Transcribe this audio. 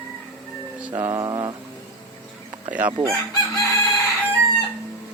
Sa kay Apo.